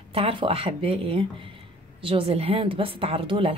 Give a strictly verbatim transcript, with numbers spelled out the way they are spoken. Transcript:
بتعرفوا أحبائي جوز الهند بس تعرضوه.